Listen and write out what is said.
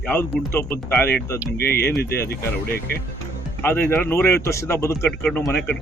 ಯಾವ್ದು ಗುಂಟೋಪ್ ಅಂತ ಯಾರು ಹೇಳ್ತದೆ ನಿಮಗೆ? ಏನಿದೆ ಅಧಿಕಾರ ಹೊಡೆಯೋಕ್ಕೆ? ಆದರೆ ಇದೆಲ್ಲ 150 ವರ್ಷದ ಬದುಕು ಕಟ್ಕೊಂಡು ಮನೆ.